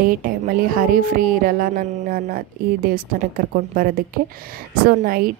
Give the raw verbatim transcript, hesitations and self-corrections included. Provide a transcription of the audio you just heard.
Day ಟೈಮಲ್ಲಿ ಹರಿ free ಇರಲ್ಲ ನನ್ನ ಈ ದೇವಸ್ಥಾನಕ್ಕೆ ಕರ್ಕೊಂಡು ಬರೋದಕ್ಕೆ. So night.